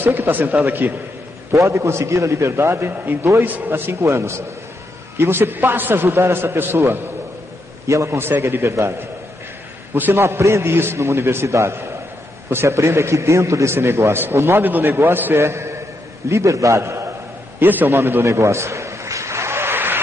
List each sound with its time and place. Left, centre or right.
0.0 s speech: right
1.5 s a man's voice: right
7.8 s a man's voice: right
9.9 s a man's voice: right
17.6 s speech: right
17.9 s a sound: right